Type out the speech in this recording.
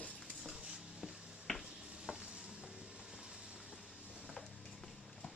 (no speech)